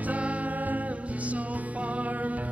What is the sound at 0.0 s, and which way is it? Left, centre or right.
Music, right.